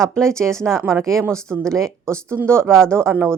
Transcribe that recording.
Apply చేసినా మనకేమొస్తుందిలే, వస్తుందో రాదో అన్న.